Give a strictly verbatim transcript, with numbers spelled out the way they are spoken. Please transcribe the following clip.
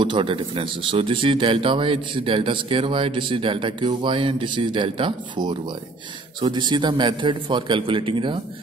Fourth order difference. So this is delta y, this is delta square y, this is delta cube y, and this is delta four y. So this is the method for calculating the.